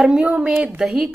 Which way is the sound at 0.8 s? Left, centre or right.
Centre.